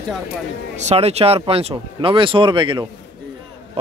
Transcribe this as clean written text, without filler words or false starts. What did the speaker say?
400-500, 90-100 रुपये किलो।